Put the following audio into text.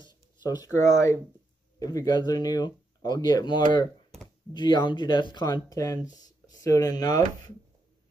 Subscribe if you guys are new. I'll get more Geometry Dash contents soon enough.